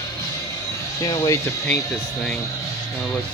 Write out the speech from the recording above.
Can't wait to paint this thing. It's gonna look